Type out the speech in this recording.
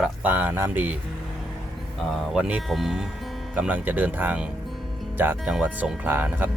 ประปาน้ำดี วันนี้ผมกำลังจะเดินทาง จากจังหวัดสงขลานะครับ